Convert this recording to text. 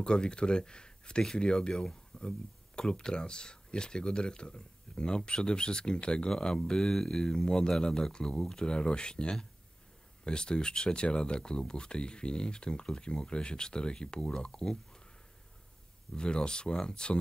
Który w tej chwili objął klub Trans, jest jego dyrektorem. No przede wszystkim tego, aby młoda rada klubu, która rośnie, bo jest to już trzecia rada klubu w tej chwili, w tym krótkim okresie 4,5 roku, wyrosła co